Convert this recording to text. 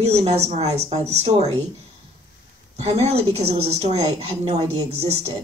Really mesmerized by the story, primarily because it was a story I had no idea existed.